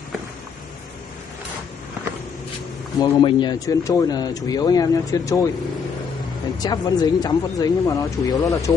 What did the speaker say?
Mồi của mình chuyên trôi là chủ yếu anh em nhé, chuyên trôi. Chép vẫn dính, chấm vẫn dính nhưng mà nó chủ yếu nó là trôi.